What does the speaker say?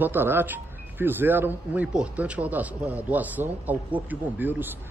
Rotaract fizeram uma importante doação ao Corpo de Bombeiros